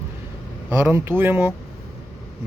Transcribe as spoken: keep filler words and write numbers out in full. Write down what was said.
Гарантуємо.